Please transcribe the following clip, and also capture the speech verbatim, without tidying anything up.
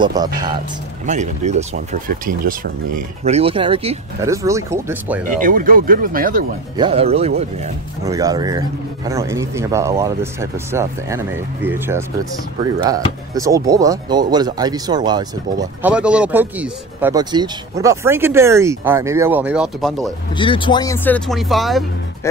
Flip up hats. I might even do this one for fifteen just for me. What are you looking at, Ricky? That is really cool display though. It, it would go good with my other one. Yeah, that really would, man. What do we got over here? I don't know anything about a lot of this type of stuff, the anime V H S, but it's pretty rad. This old Bulba, what is it, Ivysaur? Wow, I said Bulba. How about the little Pokies? Five bucks each. What about Frankenberry? All right, maybe I will. Maybe I'll have to bundle it. Could you do twenty instead of twenty-five?